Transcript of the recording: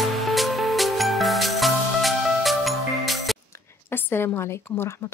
السلام عليكم ورحمة.